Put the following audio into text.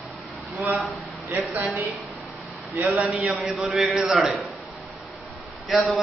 किंवा एक्स आणि एल आणि एम हे दोन वेगळे झाड आहेत, त्या दोघांना.